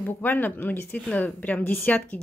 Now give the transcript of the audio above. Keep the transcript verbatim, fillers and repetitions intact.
Буквально, ну, действительно, прям десятки.